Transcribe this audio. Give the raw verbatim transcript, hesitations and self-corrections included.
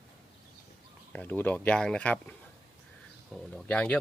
ดูดอกยางนะครับ โอ้ดอกยางเยอะ